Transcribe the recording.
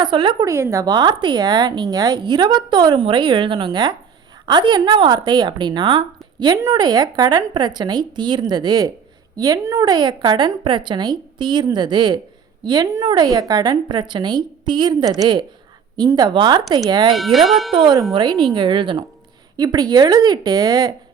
சொல்லக்கூடிய இந்த வார்த்தையை நீங்கள் 21 முறை எழுதணுங்க. அது என்ன வார்த்தை அப்படின்னா, என்னுடைய கடன் பிரச்சனை தீர்ந்தது, என்னுடைய கடன் பிரச்சனை தீர்ந்தது, என்னுடைய கடன் பிரச்சனை தீர்ந்தது. இந்த வார்த்தையை 21 முறை நீங்கள் எழுதணும். இப்படி எழுதிட்டு